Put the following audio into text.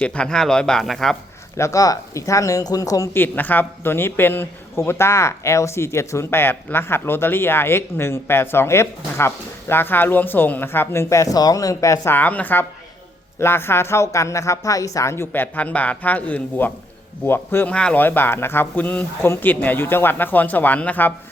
7,500 บาทนะครับ แล้วก็อีกท่านหนึ่งคุณคมกิจนะครับ ตัวนี้เป็นคูโบต้า L4708 รหัสโรตารี่ RX 182F นะครับ ราคารวมส่งนะครับ 182 183 นะครับ ราคาเท่ากันนะครับ ภาคอีสานอยู่ 8,000 บาท ภาคอื่นบวกเพิ่ม 500 บาทนะครับ คุณคมกิจเนี่ยอยู่จังหวัดนครสวรรค์นะครับ